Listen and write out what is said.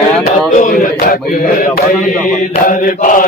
बतूल थक गई दरबार।